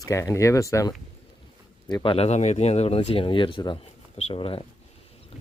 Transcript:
Scania ബസ്സാണ് ഇത്. പല സമയത്ത് ഞാൻ ഇവിടെ നിന്ന് ചെയ്യണം വിചാരിച്ചതാണ്. പക്ഷെ ഇവിടെ